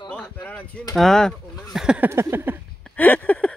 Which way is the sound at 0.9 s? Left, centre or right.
Centre.